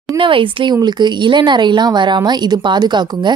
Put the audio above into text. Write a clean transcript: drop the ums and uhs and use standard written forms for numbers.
சின்ன வயசுலேயே உங்களுக்கு இளநரைலாம் வராமல் இது பாதுகாக்குங்க.